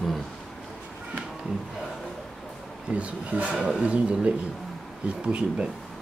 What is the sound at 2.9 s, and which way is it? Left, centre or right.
Speech, right.